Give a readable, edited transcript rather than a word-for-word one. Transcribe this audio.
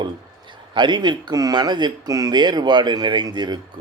அறிவிற்கும் மனதிற்கும் வேறுபாடு நிறைந்திருக்கும்.